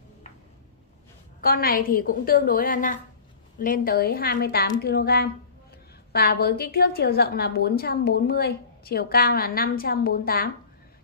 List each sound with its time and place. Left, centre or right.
1.4 s a woman's voice: left